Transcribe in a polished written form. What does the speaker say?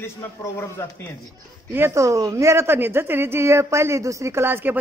English में proverbs आती हैं जी। ये तो मेरे तो नहीं जच रही जी, ये पहली दूसरी क्लास के।